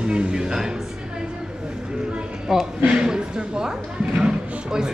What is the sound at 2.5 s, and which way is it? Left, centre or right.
Speech, centre.